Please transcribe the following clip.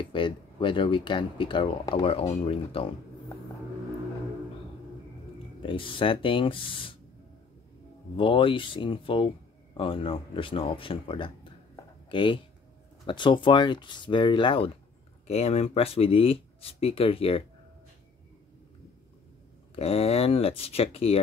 Whether we can pick our own ringtone. Okay, settings, voice info. Oh no, there's no option for that. Okay, but so far it's very loud. Okay, I'm impressed with the speaker here. And let's check here.